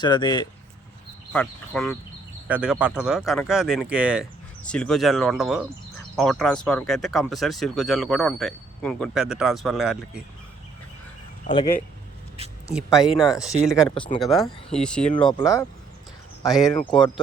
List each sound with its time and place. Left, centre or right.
0.0 s speech: centre
1.3 s speech: centre
11.5 s speech: centre
12.4 s speech: right
13.4 s speech: centre